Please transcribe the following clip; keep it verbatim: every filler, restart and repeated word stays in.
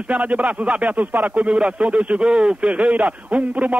Espera de braços abertos para a comemoração deste gol. Ferreira, um para uma.